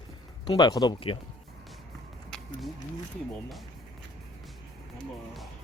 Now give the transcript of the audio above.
통발 걷어볼게요. 물속에 뭐 없나? 한번.